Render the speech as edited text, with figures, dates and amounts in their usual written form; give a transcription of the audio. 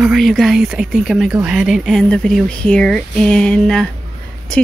Alright, you guys, I think I'm gonna go ahead and end the video here in